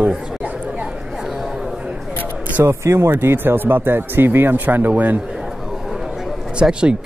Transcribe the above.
So a few more details about that TV I'm trying to win. It's actually